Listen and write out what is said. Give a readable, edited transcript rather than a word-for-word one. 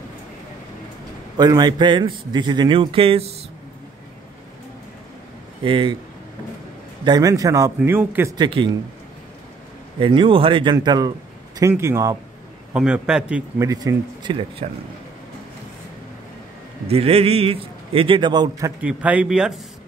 Well, my friends, this is a new case, a dimension of new case taking, a new horizontal thinking of homeopathic medicine selection. The lady is aged about 35 years.